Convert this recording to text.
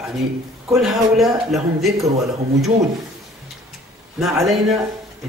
يعني كل هؤلاء لهم ذكر ولهم وجود. ما علينا.